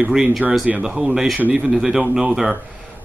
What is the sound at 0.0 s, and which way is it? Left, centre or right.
Speech, centre.